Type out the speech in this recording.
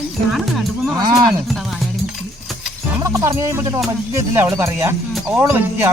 ഞാനും 2-3 പ്രാവശ്യം കണ്ടിട്ടുണ്ടാവും വായാടി മുക്കിൽ. നമ്മളൊക്കെ പറഞ്ഞു കഴിയുമ്പോഴത്തേക്കും വലിയ ഇതില്ല അവള് പറയാ, അവള് വലിയ.